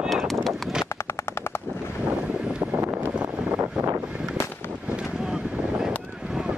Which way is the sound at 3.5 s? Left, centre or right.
Right.